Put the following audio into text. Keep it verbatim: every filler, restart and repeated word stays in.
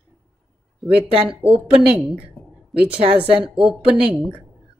with an opening which has an opening.